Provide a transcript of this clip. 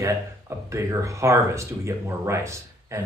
Get a bigger harvest? Do we get more rice? And